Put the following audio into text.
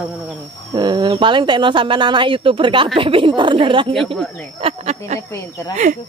Ngono kan. Paling tekno sampean anak YouTuber kabeh pinter ndarani. Ya mbok nek. Intine pinter aku.